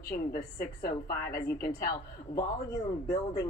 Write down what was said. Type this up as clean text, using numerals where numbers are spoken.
The 605, as you can tell, volume building.